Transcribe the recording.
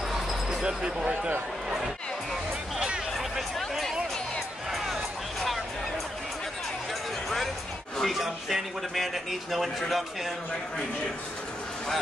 Dead people right there. I'm standing with a man that needs no introduction.